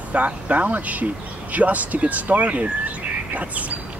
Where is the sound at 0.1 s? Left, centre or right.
Right.